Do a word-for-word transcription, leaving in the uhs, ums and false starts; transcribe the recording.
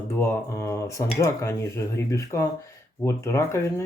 Два э, санджака, они же гребешка. Вот раковины.